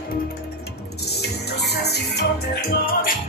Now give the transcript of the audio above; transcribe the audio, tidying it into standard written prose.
No sé si fue un error.